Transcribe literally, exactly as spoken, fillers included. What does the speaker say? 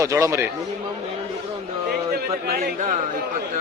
ಜೋಳ ಮರಿ? ಮಿನಿಮಮ್ ಏನಂದ್ರು ಕೂಡ ಒಂದು ಇಪ್ಪತ್ತು ಮರಿಯಿಂದ ಇಪ್ಪತ್ತ.